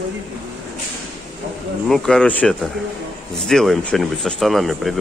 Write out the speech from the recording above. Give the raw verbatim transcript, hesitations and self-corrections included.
Ну, короче, это, сделаем что-нибудь со штанами, придумаем.